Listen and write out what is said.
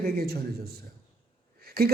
전해줬어요. 그러니까.